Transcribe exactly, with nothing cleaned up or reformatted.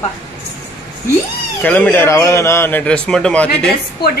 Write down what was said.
கிளம்பிட்டாரு, அவ்வளோதானா? நான் ட்ரெஸ் மட்டும் மாற்றிட்டு ட்ரெஸ் போட்டு.